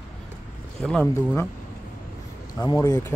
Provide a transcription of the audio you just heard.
يلا مدونة العموريه.